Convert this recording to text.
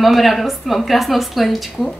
Mám radost, mám krásnou skleničku.